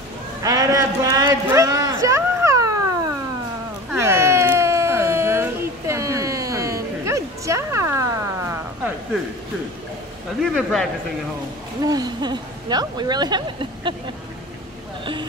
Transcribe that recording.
Atta bye Good job! Yay, Ethan! Good job! Hey, dude. Have you been practicing at home? No, we really haven't.